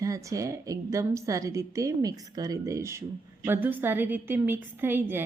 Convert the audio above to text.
છે. એકદમ સારી રીતે મિક્સ કરી દઈશું. બધું સારી રીતે મિક્સ થઈ જાય.